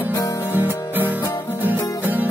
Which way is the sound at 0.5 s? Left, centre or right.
Right.